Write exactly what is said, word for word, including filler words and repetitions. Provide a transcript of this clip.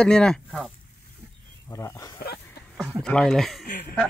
นี่นะ ครับ เอาละ ไล่เลย.